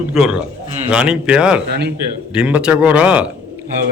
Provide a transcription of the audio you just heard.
গররা, running pair? Running pair. ডিম বাচ্চা করা? হ্যাঁ।